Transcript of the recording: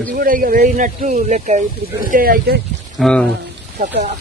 ఇది కూడా ఇక వేయినట్టు లెక్క. ఇప్పుడు గింతే అయితే.